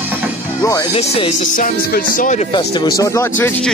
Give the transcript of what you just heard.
Right, and this is the Sansford Cider Festival, so I'd like to introduce